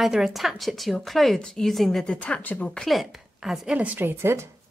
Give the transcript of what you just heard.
Either attach it to your clothes using the detachable clip, as illustrated,